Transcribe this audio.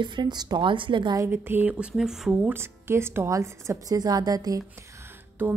Different stalls लगाए हुए थे, उसमें फ्रूट्स के स्टॉल्स सबसे ज़्यादा थे। तो।